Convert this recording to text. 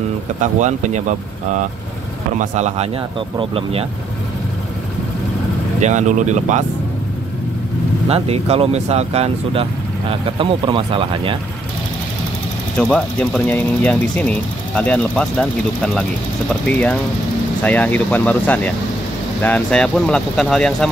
Ketahuan penyebab permasalahannya atau problemnya. Jangan dulu dilepas. Nanti kalau misalkan sudah ketemu permasalahannya, coba jumpernya yang di sini kalian lepas dan hidupkan lagi, seperti yang saya hidupkan barusan ya. Dan saya pun melakukan hal yang sama.